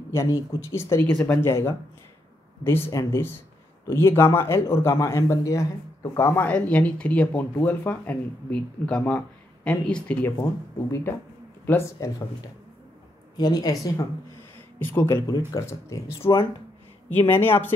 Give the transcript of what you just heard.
यानी कुछ इस तरीके से बन जाएगा, this and this. तो ये गामा एल और गामा एम बन गया है। तो गामा एल यानी 3/2 alpha and gamma m is 3/2 beta plus alpha beta, यानी ऐसे हम इसको कैलकुलेट कर सकते हैं। स्टूडेंट, ये मैंने आपसे।